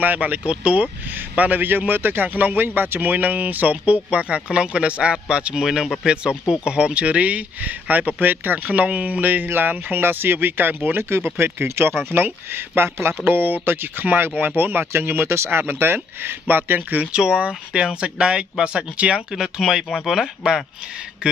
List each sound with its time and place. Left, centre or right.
0.0 s a man's voice: right
15.6 s speech: right
17.0 s speech: centre